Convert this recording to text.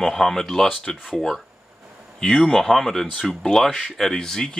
Muhammad lusted for. You Mohammedans who blush at Ezekiel.